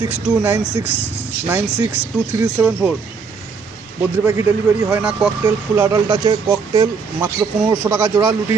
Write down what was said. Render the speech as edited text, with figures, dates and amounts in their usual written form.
6296962374। বদ্রি পাখি ডেলিভারি হয় না। Cocktail full adult আছে, ককটেল মাত্র 1500 টাকা জোড়া। লুটি।